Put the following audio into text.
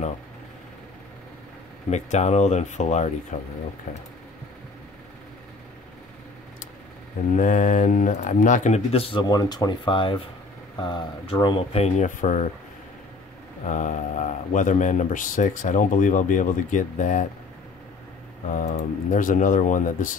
No. McDonald and Filardi cover. Okay. And then I'm not going to be, this is a 1 in 25. Jerome Opeña for Weatherman number 6. I don't believe I'll be able to get that. There's another one that this